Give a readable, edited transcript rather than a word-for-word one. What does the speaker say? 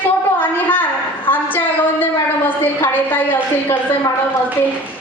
Photo आणि हार आमच्या गोविंद मॅडम असतील, खाडेताई असतील, खडसे मॅडम असतील.